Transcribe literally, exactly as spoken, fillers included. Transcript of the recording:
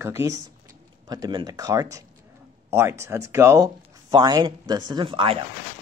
Cookies. Put them in the cart. Alright, let's go find the seventh item.